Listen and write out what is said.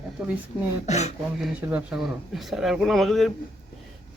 এত রিস্ক নিয়ে এত কম জিনিসের ব্যবসা করো? স্যার, এখন আমাদের।